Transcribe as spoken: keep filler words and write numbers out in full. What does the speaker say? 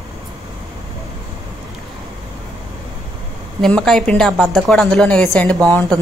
నిమ్మకాయ పిండి ఆ బద్ద కూడా అందులోనే వేసేయండి, బాగుంటుంది.